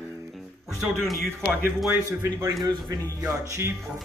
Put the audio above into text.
We're still doing the youth quad giveaway, so if anybody knows of any cheap or